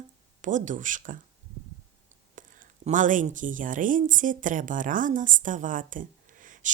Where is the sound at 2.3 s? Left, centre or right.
Right.